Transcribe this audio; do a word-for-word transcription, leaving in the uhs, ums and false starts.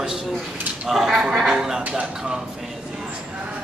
Question uh, for the Rolling Out dot com fans is,